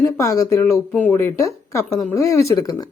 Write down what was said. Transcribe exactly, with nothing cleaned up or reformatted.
പാകത്തിനുള്ള ഉപ്പും കൂടിയിട്ട് കപ്പ നമ്മൾ വേവിച്ചെടുക്കുന്നത്.